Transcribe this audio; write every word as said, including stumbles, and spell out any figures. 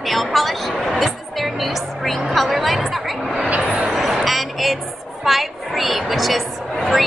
Nail polish. This is their new spring color line, is that right? And it's five free, which is free.